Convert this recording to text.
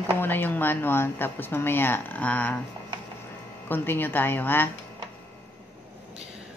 Ko muna yung manual, tapos mamaya continue tayo, ha.